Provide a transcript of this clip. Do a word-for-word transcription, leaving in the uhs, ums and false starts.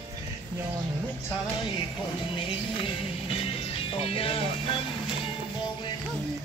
ย้อนลูกชายคนนี้ ต้องยากนำบ่เว้น